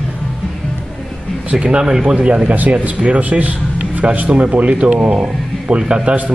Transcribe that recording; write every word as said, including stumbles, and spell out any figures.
Ξεκινάμε λοιπόν τη διαδικασία της πλήρωσης. Ευχαριστούμε πολύ το πολυκατάστημα.